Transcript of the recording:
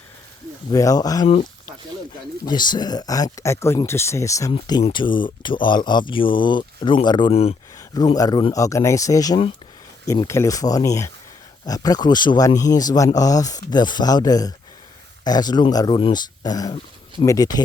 Well, สัตว์จะเริ่มจากนี้ไป Yes, sir. I going to say something to all of you, Rung Arun organization in California. พระครูสุวรรณ he is one of the founder as Rung Arun's meditation.